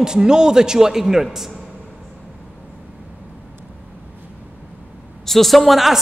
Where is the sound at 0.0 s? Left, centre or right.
Centre.